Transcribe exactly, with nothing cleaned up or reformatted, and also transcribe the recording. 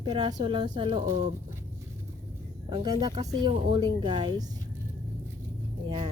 Piraso lang sa loob. Ang ganda kasi yung uling, guys. Ayan.